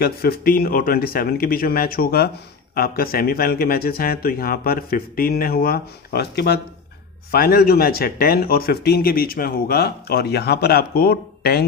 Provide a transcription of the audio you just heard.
15 और 27 के बीच में मैच होगा। आपका सेमीफाइनल के मैचेस हैं तो यहाँ पर 15 ने हुआ और उसके बाद फाइनल जो मैच है 10 और 15 के बीच में होगा और यहाँ पर आपको 10।